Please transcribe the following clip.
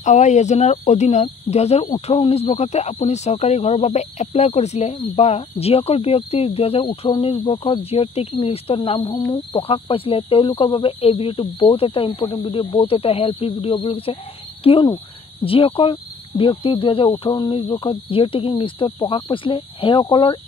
আৱাস যোজনাৰ অধীনত 2018-19 বৰ্ষতে আপুনি চৰকাৰী ঘৰৰ বাবে এপ্লাই কৰিছিলে বা যিসকল ব্যক্তিৰ 2018-19 বৰ্ষত জিঅ' টেগিং লিষ্টৰ নামসমূহ প্ৰকাশ পাইছিলে, তেওঁলোকৰ বাবে এই ভিডিঅ'টো বহুত এটা ইম্পৰ্টেণ্ট ভিডিঅ', বহুত এটা হেল্পফুল ভিডিঅ' হ'বলৈ গৈছে। কিয়নো যিসকল ব্যক্তি 2018-19 বৰ্ষত জিঅ' টেগিং লিষ্টত প্ৰকাশ পাইছিলে, সেইসকলৰ।